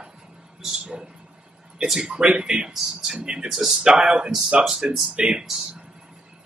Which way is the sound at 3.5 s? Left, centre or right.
Centre.